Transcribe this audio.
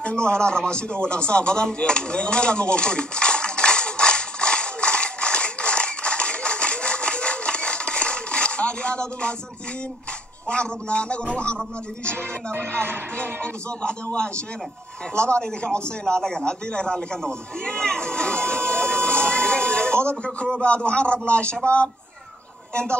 In loo helaan rabaa sida ugu dhaqsaha badan degmada Moqokori. Aad iyo aad aad u mahadsan tihiin. Waxaan rabnaa annaguna waxaan rabnaan idiin sheegaynaa waxaad rabteen ood soo baxdeen waa hesheene. Labaan idinka codsayna annagana haddii Ilaahay raalli ka noqdo. Qodobka koobaad, waxaan rabnaa Shabaab in.